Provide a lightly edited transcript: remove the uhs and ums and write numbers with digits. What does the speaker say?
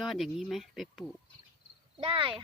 อดอย่างนี้ไหมไปปลูก ได้